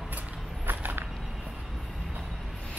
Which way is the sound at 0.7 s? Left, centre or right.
Right.